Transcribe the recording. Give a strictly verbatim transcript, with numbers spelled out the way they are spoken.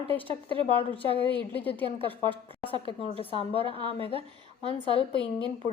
Taste ಆಗ್ತೈತೆ ರೀ, ಭಾಳ ರುಚಿ ಆಗಿದೆ. ಇಡ್ಲಿ ಜೊತೆ ಅನ್ಕರ್ ಫಸ್ಟ್ ಕ್ಲಾಸ್ ಆಕೈತೆ ನೋಡಿರಿ ಸಾಂಬಾರು. ಆಮ್ಯಾಗ ಒಂದು ಸ್ವಲ್ಪ ಇಂಗಿನ ಪುಡಿ.